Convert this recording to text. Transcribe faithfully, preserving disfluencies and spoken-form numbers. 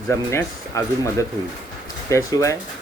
जमण्यास अजून मदत होईल. त्याशिवाय.